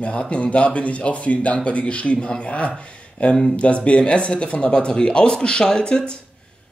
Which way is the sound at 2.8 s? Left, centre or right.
Left.